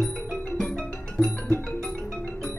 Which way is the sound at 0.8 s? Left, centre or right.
Left.